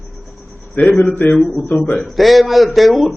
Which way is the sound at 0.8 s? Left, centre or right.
Left.